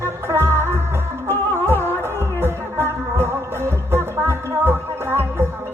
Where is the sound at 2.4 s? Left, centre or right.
Right.